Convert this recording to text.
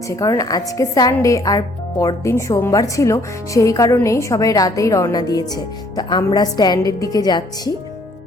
কারণ আজকে সানডে আর পরদিন সোমবার ছিল, সেই কারণেই সবাই রাতেই রওনা দিয়েছে। তো আমরা স্ট্যান্ডের দিকে যাচ্ছি।